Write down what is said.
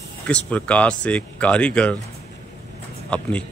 किस प्रकार से कारीगर अपनी